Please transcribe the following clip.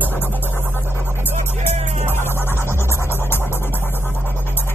(no speech)